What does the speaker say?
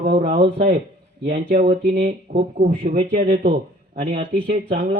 भाऊ राहुल साहेब यांच्या वतीने खूप खूप शुभेच्छा देतो आणि अतिशय चांगला.